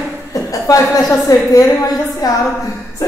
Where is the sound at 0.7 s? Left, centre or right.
Left.